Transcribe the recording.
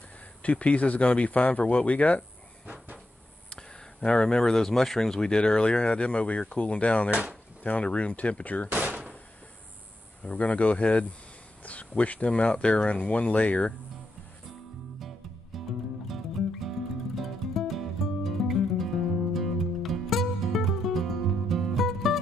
Two pieces are going to be fine for what we got. Now remember those mushrooms we did earlier. I had them over here cooling down. They're down to room temperature. We're going to go ahead, squish them out there on one layer.